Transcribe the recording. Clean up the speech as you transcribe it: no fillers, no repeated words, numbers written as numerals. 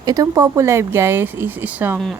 Itong Poppo Live, guys, is isang